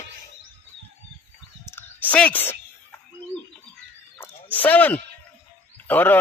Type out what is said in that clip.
6 7.